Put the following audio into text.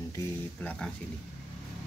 Di belakang sini.